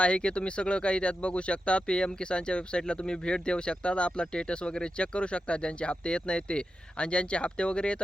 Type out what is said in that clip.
आहे की तुम्ही सगळं काही त्यात बघू शकता. PM किसानच्या वेबसाईटला तुम्ही भेट देऊ शकता, आपला स्टेटस वगैरे चेक करू शकता, ज्यांचे हप्ते येत नाहीत ते आणि ज्यांचे हप्ते वगैरे येतात.